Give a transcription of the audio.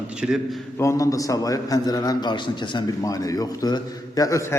Tikilib və ondan da savayı pəncərələrin qarşısını kəsən bir maneə yoxdur. Ya öz.